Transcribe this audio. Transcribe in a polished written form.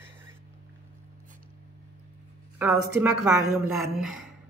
Aus dem Aquariumladen.